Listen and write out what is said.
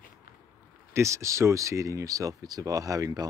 disassociating yourself. It's about having boundaries.